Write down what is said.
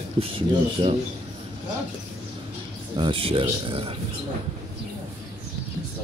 والشميشه. الشارع.